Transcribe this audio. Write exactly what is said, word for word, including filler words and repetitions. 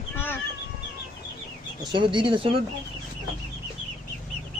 Ha. Nasulod dini, nasulod.